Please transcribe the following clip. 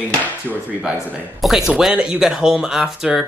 2 or 3 bags a day. Okay, so when you get home after